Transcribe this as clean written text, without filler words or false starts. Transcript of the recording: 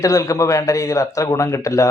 നിൽക്കുമ്പോൾ വേണ്ട രീതിയിൽ അത്ര ഗുണം കിട്ടില്ല.